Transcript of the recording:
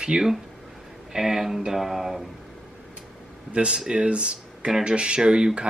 Pew, and this is gonna just show you kind